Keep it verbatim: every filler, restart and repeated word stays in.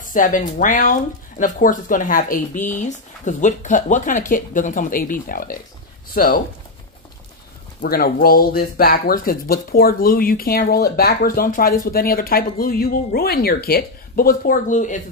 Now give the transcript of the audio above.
Seven round, and of course it's gonna have A Bs, 'cause what, what kind of kit doesn't come with A Bs nowadays? So we're gonna roll this backwards, 'cause with pour glue, you can roll it backwards. Don't try this with any other type of glue. You will ruin your kit. But with pour glue, it's